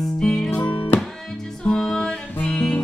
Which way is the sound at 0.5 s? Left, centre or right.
Left.